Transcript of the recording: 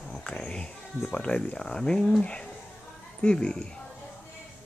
Okay, hindi pa ready ang aming TV.